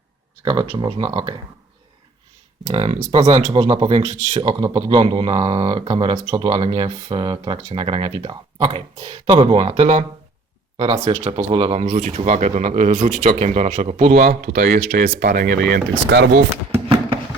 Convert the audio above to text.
Ciekawe, czy można. Ok. Sprawdzałem, czy można powiększyć okno podglądu na kamerę z przodu, ale nie w trakcie nagrania wideo. Ok, to by było na tyle. Teraz jeszcze pozwolę Wam rzucić okiem do naszego pudła. Tutaj jeszcze jest parę niewyjętych skarbów.